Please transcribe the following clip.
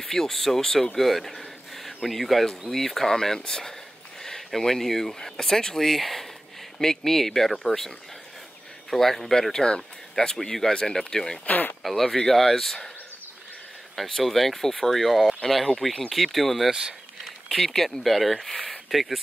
I feel so, so good when you guys leave comments and when you essentially make me a better person, for lack of a better term. That's what you guys end up doing. I love you guys. I'm so thankful for you all, and I hope we can keep doing this, keep getting better. Take this.